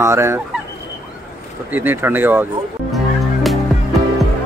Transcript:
आ रहे हैं तो इतनी ठंड के बावजूद।